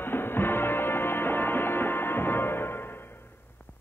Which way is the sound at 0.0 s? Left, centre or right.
Left.